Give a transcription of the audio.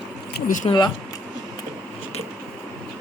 বিসমিল্লাহ।